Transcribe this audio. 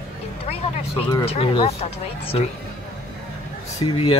In 300 feet, So there it is. turn left onto 8th Street. CVS.